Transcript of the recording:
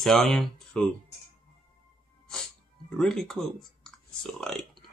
Italian, so really close. So like.